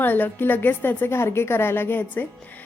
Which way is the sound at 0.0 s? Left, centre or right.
Left.